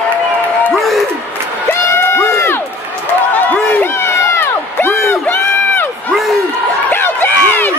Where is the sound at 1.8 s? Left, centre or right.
Left.